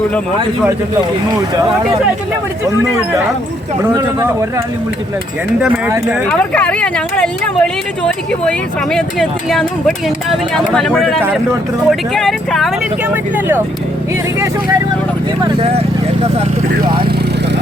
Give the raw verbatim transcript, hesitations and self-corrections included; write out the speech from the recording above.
Notice വായിച്ചിട്ടില്ല, ഒന്നുമില്ല. Notice അയച്ചില്ല, വിളിച്ചിട്ടില്ല. ഒന്നുമില്ല. ഇവിടെ വെച്ചപ്പോ ഒരാളെയും വിളിച്ചിട്ടില്ല. എന്റെ മേട്ടില് അവർക്കറിയാം ഞങ്ങളെല്ലാം വെളിയിൽ ജോലിക്ക് പോയി സമയത്തിന് എത്തില്ല എന്നും ഇവിടെ ഉണ്ടാവില്ല എന്നും. മലമ്പുഴ ഡാമിൽ പൊടിക്കാരും കാവലിരിക്കാൻ പറ്റില്ലല്ലോ. ഈ ഇറിഗേഷൻകാർ വന്ന് കുടിക്കാൻ പറഞ്ഞു. എന്റെ എന്റെ സ്ഥലത്ത് പോയി ആരും.